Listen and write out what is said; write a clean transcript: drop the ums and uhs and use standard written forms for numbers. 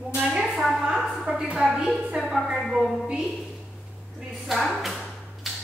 Bunganya sama seperti tadi, saya pakai gompi krisan.